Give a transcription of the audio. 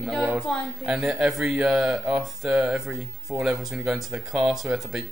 In the world. And after every 4 levels, when you go into the castle, you have to beat.